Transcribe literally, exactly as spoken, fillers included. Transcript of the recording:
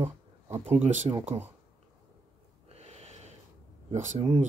à progresser encore. Verset onze.